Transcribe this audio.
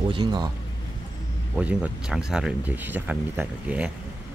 오징어 장사를 이제 시작합니다. 여기에.